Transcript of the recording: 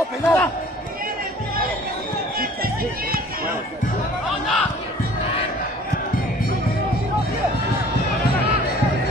Penal.